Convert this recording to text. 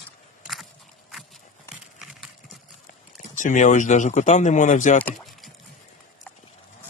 Цю мелочь даже котам не можна взяти.